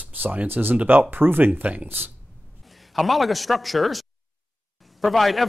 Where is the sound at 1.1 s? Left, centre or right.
Right.